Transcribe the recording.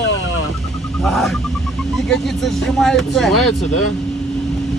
Ягодицы сжимаются. Сжимаются, да?